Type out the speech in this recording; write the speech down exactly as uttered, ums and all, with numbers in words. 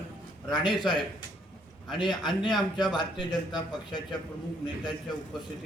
राणेसाहेब आणि अन्य आमच्या भारतीय जनता पक्षाच्या प्रमुख नेत्यांच्या उपस्थितीत.